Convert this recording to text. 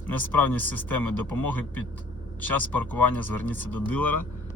Несправність системи допомоги під час паркування, зверніться до дилера.